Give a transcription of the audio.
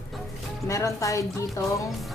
Meron tayo ditong